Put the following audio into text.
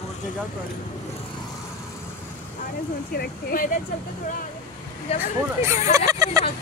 आगे सोच के रखे। पैदल चलते थोड़ा आगे। जबरदस्ती।